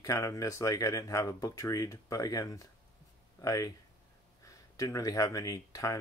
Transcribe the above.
Kind of miss like I didn't have a book to read, but again, I didn't really have many time.